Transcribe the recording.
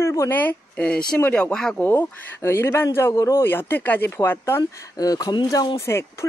풀분에 심으려고 하고, 일반적으로 여태까지 보았던 검정색